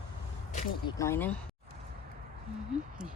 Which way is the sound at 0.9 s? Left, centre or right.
Centre.